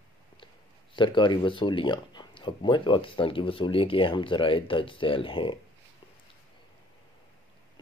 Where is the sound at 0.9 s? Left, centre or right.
Centre.